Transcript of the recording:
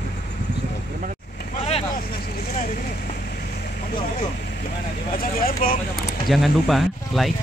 Jangan lupa like,